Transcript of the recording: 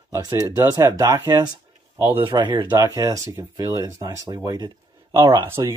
Like I said, it does have die cast. All this right here is die cast. You can feel it. It's nicely weighted. All right, so you